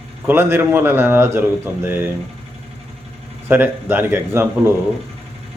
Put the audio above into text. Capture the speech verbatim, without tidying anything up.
కుల నిర్మూలన ఎలా జరుగుతుంది? సరే, దానికి ఎగ్జాంపుల్.